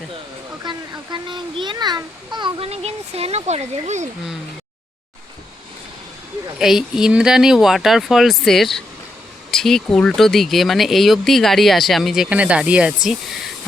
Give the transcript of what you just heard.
ওখানে ওখানে গিয়ে না, ওখানে গিয়ে স্নানও করা যায়, বুঝলে? এই ইন্দ্রাণী ওয়াটারফলসের ঠিক উল্টো দিকে, মানে এই অবধি গাড়ি আসে, আমি যেখানে দাঁড়িয়ে আছি।